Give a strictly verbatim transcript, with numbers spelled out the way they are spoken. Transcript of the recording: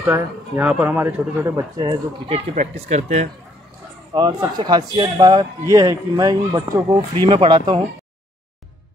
है। यहाँ पर हमारे छोटे छोटे बच्चे हैं जो क्रिकेट की प्रैक्टिस करते हैं और सबसे खासियत बात यह है कि मैं इन बच्चों को फ्री में पढ़ाता हूँ।